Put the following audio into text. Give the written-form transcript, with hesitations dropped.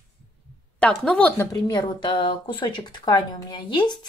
Так, ну вот, например, вот кусочек ткани у меня есть.